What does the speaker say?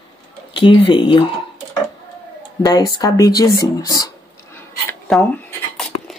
Que veio 10 cabidezinhos. Então,